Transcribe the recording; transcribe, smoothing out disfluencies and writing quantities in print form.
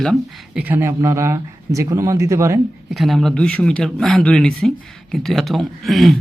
এখানে আপনারা যে কোনো মান দিতে পারেন। এখানে আমরা 200 মিটার দূরে নিচ্ছি, কিন্তু এত।